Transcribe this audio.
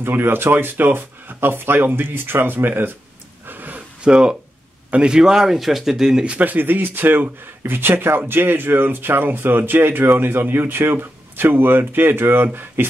WLtoys stuff, I'll fly on these transmitters. So, and if you are interested in, especially these two, if you check out J-Drone's channel, so J-Drone is on YouTube, two word, J-Drone. He